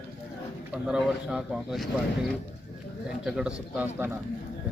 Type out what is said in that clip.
15 वर्ष हा काँग्रेस पार्टी यांच्याकडे सत्ता असताना.